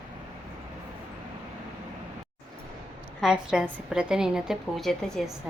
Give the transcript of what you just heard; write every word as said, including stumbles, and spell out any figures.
Hi friends, ఇప్పుడైతే నేనైతే పూజ అయితే చేస్తాను.